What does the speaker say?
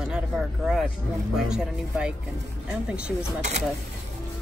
Out of our garage at one point. She had a new bike, and I don't think she was much of a